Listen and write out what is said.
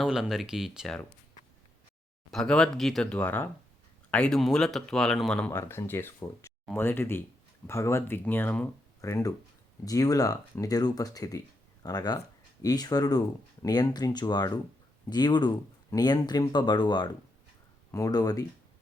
మానవులందరికీ ఇచ్చారు. భగవద్గీత ద్వారా 5 మూలతత్వాలను మనం అర్థం చేసుకోవచ్చు. మొదటిది భగవద్ విజ్ఞానము. 2 జీవుల నిజరూప స్థితి, అనగా ఈశ్వరుడు నియంత్రించువాడు, జీవుడు నియంత్రింపబడువాడు. మూడవది.